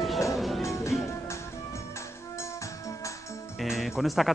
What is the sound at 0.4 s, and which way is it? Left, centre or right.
Music, centre.